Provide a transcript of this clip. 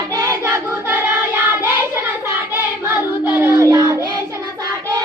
जगू तर या देशनासाठी, मरू तर या देशनासाठी.